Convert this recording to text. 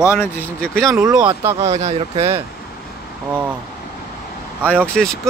뭐 하는 짓인지 그냥 놀러 왔다가 그냥 이렇게. 아, 역시.